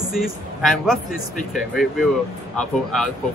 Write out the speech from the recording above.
And roughly speaking, we will